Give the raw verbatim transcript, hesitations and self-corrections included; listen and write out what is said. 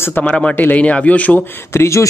તમારા માટે લઈને આવ્યો છું. ત્રીજું.